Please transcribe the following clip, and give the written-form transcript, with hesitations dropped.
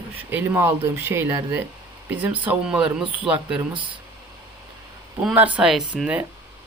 Şu elime aldığım şeyler de bizim savunmalarımız, tuzaklarımız. Bunlar sayesinde.